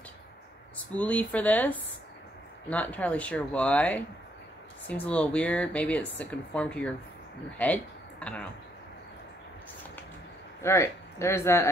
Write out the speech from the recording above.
Spoolie for this. Not entirely sure why. Seems a little weird. Maybe it's to conform to your head. I don't know. All right, there's that.